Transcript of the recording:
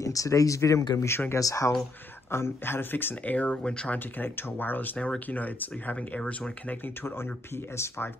In today's video, I'm going to be showing you guys how to fix an error when trying to connect to a wireless network. You know, you're having errors when connecting to it on your PS5.